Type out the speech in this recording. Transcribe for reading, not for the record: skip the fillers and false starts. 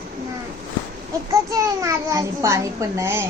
नाही. एकच आहे नारळाचं. आणि पाणी पण नाही.